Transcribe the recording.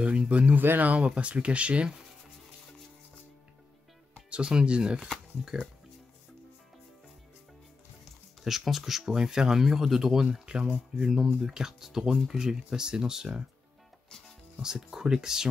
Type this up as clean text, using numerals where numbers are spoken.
Une bonne nouvelle, hein, on va pas se le cacher. 79. Donc, je pense que je pourrais me faire un mur de drones, clairement, vu le nombre de cartes drones que j'ai vu passer dans cette collection.